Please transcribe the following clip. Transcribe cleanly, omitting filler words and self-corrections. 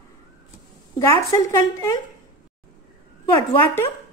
Guard cell contain what? Water.